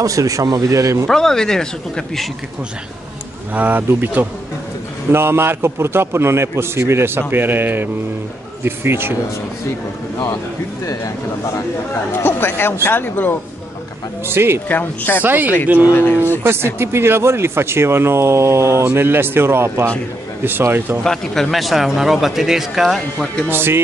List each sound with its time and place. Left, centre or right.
0.0 s speech: right
1.0 s speech: centre
3.5 s a man's voice: right
11.9 s speech: left
14.2 s a man's voice: right
14.7 s speech: left
15.2 s speech: right
15.9 s speech: left
16.4 s a man's voice: right
21.0 s speech: centre
23.5 s a man's voice: right